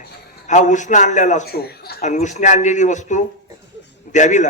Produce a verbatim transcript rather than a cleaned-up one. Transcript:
हा उसना आणलेला असतो आणि उसने आणलेली वस्तू द्यावी लागते.